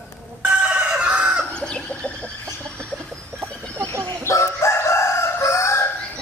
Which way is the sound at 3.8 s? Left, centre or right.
Right.